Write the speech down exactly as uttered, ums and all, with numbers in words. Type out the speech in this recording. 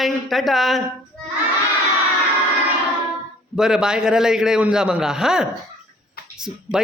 टाटा. बरं, बाय करायला इकडे येऊन जा मग. हां, बाय.